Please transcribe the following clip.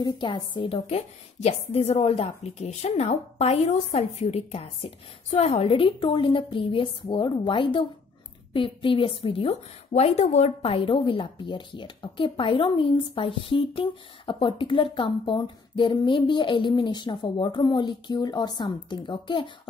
Acid. Okay, yes, these are all the application. Now pyrosulfuric acid. So I already told in the previous word why the previous video why the word pyro will appear here. Okay, pyro means by heating a particular compound there may be an elimination of a water molecule or something. Okay,